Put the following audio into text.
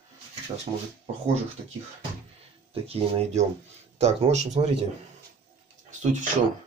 Сейчас, может, похожих такие найдем. Так, ну, в общем, смотрите. Суть в чем.